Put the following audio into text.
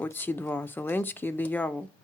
Оці два, Зеленський і диявол.